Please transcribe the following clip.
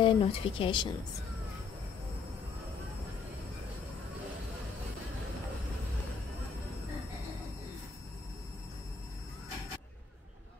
Notifications.